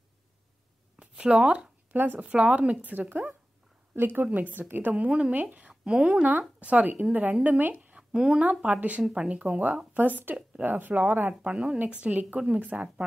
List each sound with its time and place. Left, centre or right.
0.9 s a sound: right
1.9 s speech: right
2.2 s a woman's voice: right
4.3 s speech: right
4.9 s speech: right
5.3 s speech: right
5.7 s a woman's voice: centre
6.6 s speech: right
7.9 s a sound: centre
8.4 s speech: right
11.4 s speech: centre
11.8 s speech: right